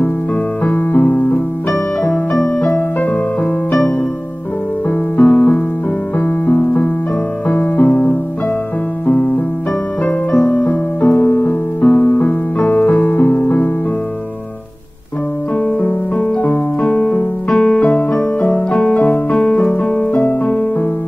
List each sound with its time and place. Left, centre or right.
0.7 s keyboard: left
2.7 s music: left
4.8 s music: left
10.4 s music: left
15.5 s keyboard: left
16.4 s music: left
17.5 s electric piano: left
18.7 s music: centre